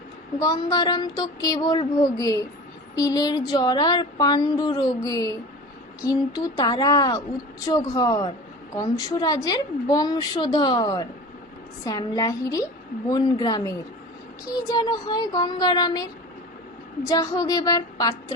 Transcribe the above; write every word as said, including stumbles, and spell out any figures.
গঙ্গারাম তো কেবল ভোগে, পিলের জ্বর আর পাণ্ডু রোগে। কিন্তু তারা উচ্চ ঘর, কংসরাজের বংশধর। শ্যামলাহিড়ি বনগ্রামের, কি যেন হয় গঙ্গারামের। যা হোক এবার পাত্র।